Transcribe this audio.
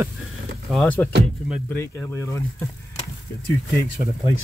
Oh, that's what cake for mid-break earlier on. Got two cakes for the price.